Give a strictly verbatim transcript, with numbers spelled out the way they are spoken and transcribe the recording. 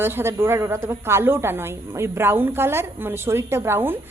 সাদা ডোরা ডোরা, তবে কালোটা নয়, ওই ব্রাউন কালার, মানে শরীরটা ব্রাউন।